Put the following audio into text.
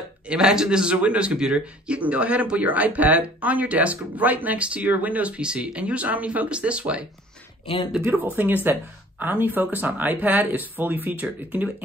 Imagine this is a Windows computer. You can go ahead and put your iPad on your desk right next to your Windows PC and use OmniFocus this way. And the beautiful thing is that OmniFocus on iPad is fully featured. It can do